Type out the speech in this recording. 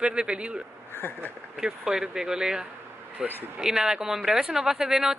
De peligro. Qué fuerte, colega. Pues sí. Y nada, como en breve se nos va a hacer de noche.